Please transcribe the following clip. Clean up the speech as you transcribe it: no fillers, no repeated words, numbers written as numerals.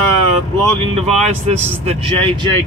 Logging device. This is the JJ.